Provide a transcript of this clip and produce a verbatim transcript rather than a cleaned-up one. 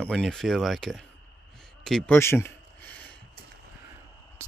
When you feel like it. Keep pushing.